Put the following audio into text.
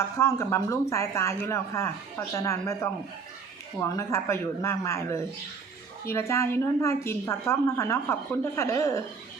ฟักทองกับบำรุงสายตาอยู่แล้วค่ะ เพราะฉะนั้นไม่ต้อง ห่วงนะคะ ประโยชน์มากมายเลย นี่ละจ้ายินนวลพากินผักทองนะคะเนาะขอบคุณด้วยค่ะเด้อ